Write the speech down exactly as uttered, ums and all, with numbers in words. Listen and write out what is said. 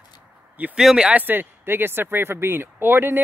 You feel me? I said they get separated from being ordinary.